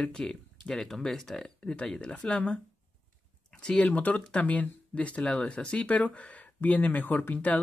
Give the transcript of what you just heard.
Que ya le tumbé este detalle de la flama. Sí, el motor también de este lado es así, pero viene mejor pintado.